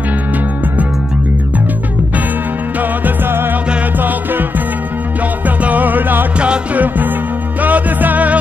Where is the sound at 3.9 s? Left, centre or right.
Right.